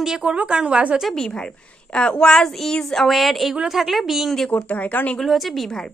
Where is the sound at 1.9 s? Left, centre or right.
Centre.